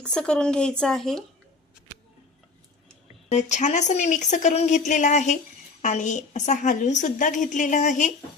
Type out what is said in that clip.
Mix करून घ्यायचं आहे. तर छान असं मी मिक्स करून घेतलेलं आहे आणि असा हलवून सुद्धा घेतलेला आहे.